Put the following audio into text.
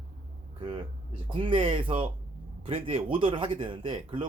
그 이제 국내에서 브랜드에 오더를 하게 되는데.